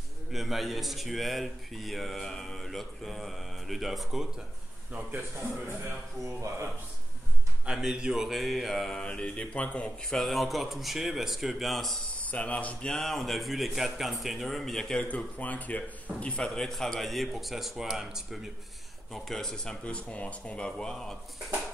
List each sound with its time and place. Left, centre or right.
0.3 s speech: centre
6.2 s speech: right
7.7 s speech: centre
9.0 s speech: centre
10.1 s speech: centre
12.3 s speech: centre
12.9 s speech: centre
15.0 s speech: left
16.4 s speech: centre
19.1 s speech: centre